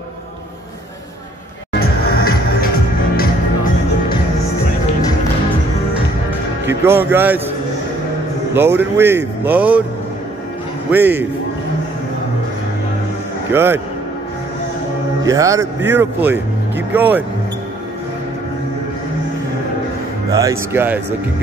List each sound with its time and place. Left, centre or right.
1.8 s music: left
6.8 s speech: centre
8.5 s speech: centre
10.9 s speech: centre
13.5 s speech: centre
15.2 s speech: centre
20.2 s speech: centre